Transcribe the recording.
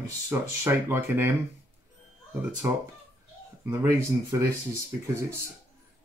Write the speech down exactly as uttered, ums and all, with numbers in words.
It's shaped like an M at the top, and the reason for this is because it's